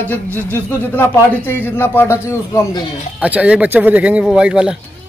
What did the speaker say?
जिसको जितना पार्टी चाहिए, जितना पार्टा चाहिए उसको हम देंगे। अच्छा, एक बच्चा वो देखेंगे, वो वाइट वाला।